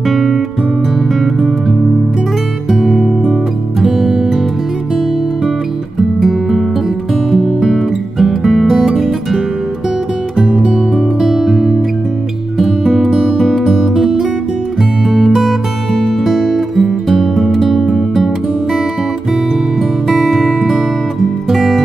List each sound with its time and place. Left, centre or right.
0.1 s music: centre
2.7 s music: centre
7.2 s music: centre
7.6 s music: centre
10.5 s music: centre
13.4 s music: centre
15.0 s guitar: centre
17.6 s music: centre
20.1 s music: centre
21.5 s music: centre